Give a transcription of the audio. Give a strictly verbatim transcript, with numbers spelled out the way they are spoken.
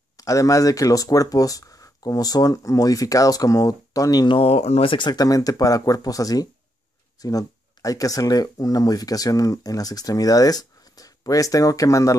Además de que los cuerpos, como son modificados, como Tony no, no es exactamente para cuerpos así, sino hay que hacerle una modificación en, en las extremidades, pues tengo que mandar.